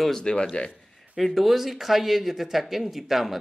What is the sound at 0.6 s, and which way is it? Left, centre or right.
Speech, left.